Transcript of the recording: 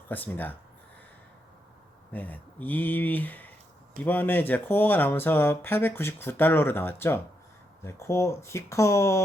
것 같습니다. 네, 이번에 이제 코어가 나오면서 899달러로 나왔죠. 네, 코어, 히커.